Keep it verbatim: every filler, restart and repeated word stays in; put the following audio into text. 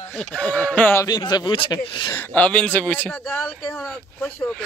आप इनसे पूछे, आप इनसे पूछे। गाल के हुण खुश हो।